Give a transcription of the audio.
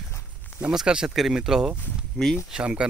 नमस्कार शेतकरी मित्र हो, मी श्यामकांत.